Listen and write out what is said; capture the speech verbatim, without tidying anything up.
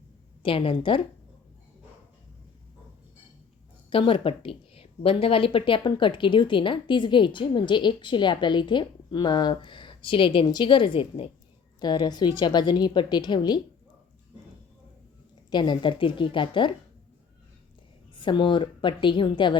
त्यानंतर कमरपट्टी, बंदवाली पट्टी आपण कट केली होती ना, तीच घ्यायची, म्हणजे एक शिलाई आपल्याला इथे म शिलाई देण्याची गरज येत नाही. तर सुईच्या बाजूने ही पट्टी ठेवली. त्यानंतर तिरकी कातर, समोर पट्टी घेऊन त्यावर.